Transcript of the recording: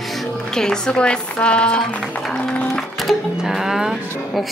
오케이, 수고했어. 자.